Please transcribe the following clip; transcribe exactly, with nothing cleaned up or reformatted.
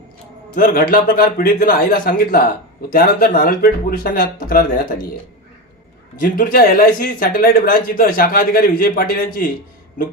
तर घडला प्रकार पीडितेनं आईला सांगितला व त्यानंतर नानलपेठ पोलिसांना तक्रार देण्यात आली आहे. जिंतूरच्या L I C satellite branch इथं शाखा अधिकारी विजय पाटील यांची.